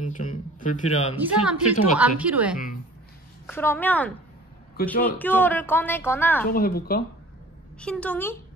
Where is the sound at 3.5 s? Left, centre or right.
Centre.